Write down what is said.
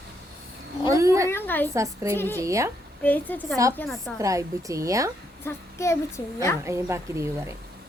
ഒന്ന് സബ്സ്ക്രൈബ് ചെയ്യുക. സബ്സ്ക്രൈബ് ചെയ്യുക. സബ്സ്ക്രൈബ് ചെയ്യുക. അതിന് ബാക്കി ദൈവം പറയും.